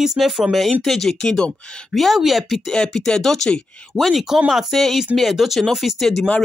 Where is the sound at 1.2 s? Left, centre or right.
Centre.